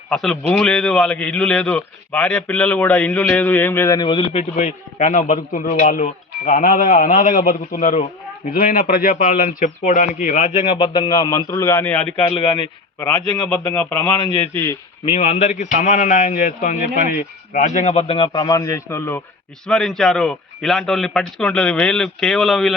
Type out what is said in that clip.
అసలు భూమి లేదు, వాళ్ళకి ఇల్లు లేదు, భార్య పిల్లలు కూడా ఇల్లు లేదు, ఏం లేదని వదిలిపెట్టిపోయి ఏమన్నా బతుకుతున్నారు. వాళ్ళు ఒక అనాథగా బతుకుతున్నారు. నిజమైన ప్రజాపాలన చెప్పుకోవడానికి రాజ్యాంగబద్ధంగా మంత్రులు కానీ అధికారులు కానీ రాజ్యాంగబద్ధంగా ప్రమాణం చేసి మేము అందరికీ సమాన న్యాయం చేస్తామని చెప్పని రాజ్యాంగబద్ధంగా ప్రమాణం చేసిన వాళ్ళు విస్మరించారు. ఇలాంటి వాళ్ళని పట్టించుకోవట్లేదు. వీళ్ళు కేవలం వీళ్ళ.